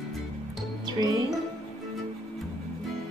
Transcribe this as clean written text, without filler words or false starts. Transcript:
3.